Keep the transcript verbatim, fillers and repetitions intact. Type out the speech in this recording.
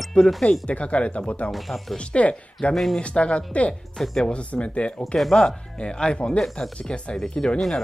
Apple Pay って書かれたボタンをタップして、画面に従って設定を進めておけば、えー、iPhone でタッチ決済できるようになる。